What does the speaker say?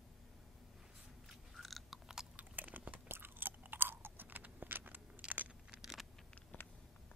(no speech)